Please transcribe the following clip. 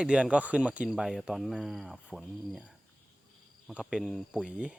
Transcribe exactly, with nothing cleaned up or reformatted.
เดือนก็ขึ้นมากินใบตอนหน้าฝนเนี่ย มันก็เป็นปุ๋ย